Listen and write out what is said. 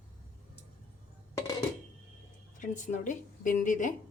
Friends ನೋಡಿ, ಬೆಂದಿದೆ.